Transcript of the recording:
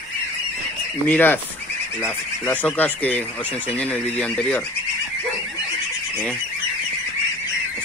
Mirad las ocas que os enseñé en el vídeo anterior.